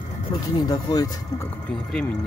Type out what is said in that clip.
Руки не доходят. Ну, как руки, времени.